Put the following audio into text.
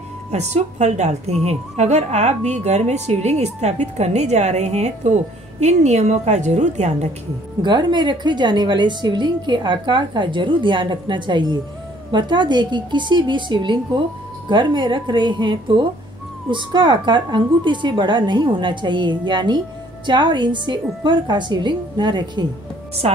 अशुभ फल डालते हैं। अगर आप भी घर में शिवलिंग स्थापित करने जा रहे हैं तो इन नियमों का जरूर ध्यान रखें। घर में रखे जाने वाले शिवलिंग के आकार का जरूर ध्यान रखना चाहिए। बता दें कि किसी भी शिवलिंग को घर में रख रहे हैं तो उसका आकार अंगूठे से बड़ा नहीं होना चाहिए, यानी 4 इंच से ऊपर का शिवलिंग न रखें।